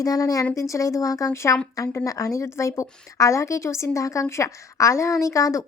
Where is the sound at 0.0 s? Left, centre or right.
Left.